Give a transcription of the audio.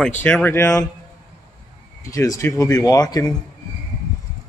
My camera down because people will be walking.